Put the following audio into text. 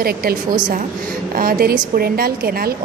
Rectal fossa, there is pudendal canal.